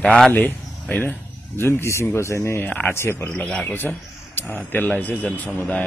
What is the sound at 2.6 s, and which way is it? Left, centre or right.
Speech, centre.